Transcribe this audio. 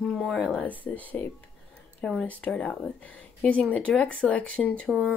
More or less the shape that I want to start out with. Using the direct selection tool,